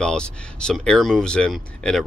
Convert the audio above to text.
Some air moves in and it